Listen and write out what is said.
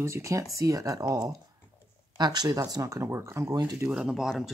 You can't see it at all. Actually, that's not going to work. I'm going to do it on the bottom.